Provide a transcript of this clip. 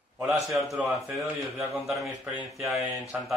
Hola, soy Arturo Gancedo y os voy a contar mi experiencia en Santa